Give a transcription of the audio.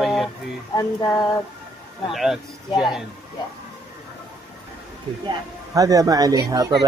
غير فيه. And العكس، اتجاهين. Yeah. هذا ما عليها طبعا.